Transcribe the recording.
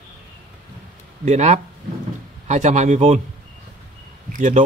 Điện áp 220V. Nhiệt độ.